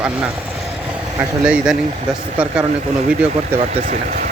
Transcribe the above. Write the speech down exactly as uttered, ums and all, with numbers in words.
পান না। আসলে ইদানিং ব্যস্ততার কারণে কোনো ভিডিও করতে পারতেছি না।